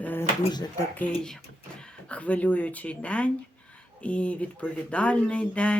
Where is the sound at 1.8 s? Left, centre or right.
Left.